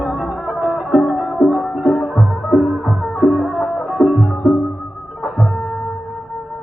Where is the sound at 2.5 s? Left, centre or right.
Right.